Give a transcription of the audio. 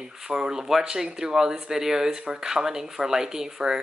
For watching through all these videos, for commenting, for liking, for